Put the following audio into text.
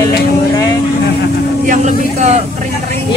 Lele goreng. Yang lebih ke kering-kering.